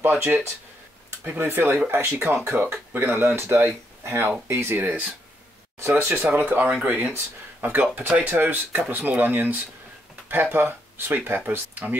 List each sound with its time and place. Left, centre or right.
0.0 s speech: right
1.4 s speech: right
4.7 s speech: right